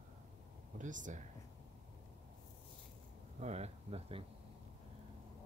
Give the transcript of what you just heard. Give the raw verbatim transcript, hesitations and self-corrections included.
What is there? Oh yeah, nothing.